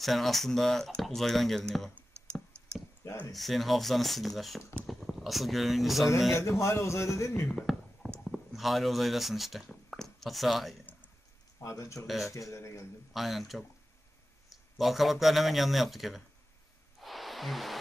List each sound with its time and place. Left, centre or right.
0.0 s speech: centre
3.3 s speech: centre
6.3 s a man's voice: left
7.7 s a sound: centre
8.2 s speech: centre
11.6 s a man's voice: left
12.1 s speech: centre
12.4 s a man's voice: left
13.1 s speech: centre
17.0 s a sound: centre